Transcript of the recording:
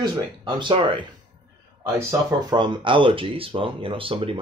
Excuse me, I'm sorry. I suffer from allergies. Well, you know, somebody might.